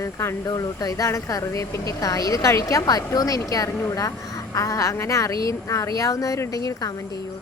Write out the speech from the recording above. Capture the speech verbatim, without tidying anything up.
കണ്ടോളൂ കേട്ടോ. ഇതാണ് കറിവേപ്പിന്റെ കായ്. ഇത് കഴിക്കാൻ പറ്റുമോയെന്ന് എനിക്ക് അറിഞ്ഞുകൂടാ. അങ്ങനെ അറിയ അറിയാവുന്നവരുണ്ടെങ്കിൽ കമൻറ്റ് ചെയ്യൂ.